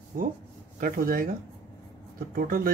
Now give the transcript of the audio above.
वो कट हो जाएगा। तो टोटल।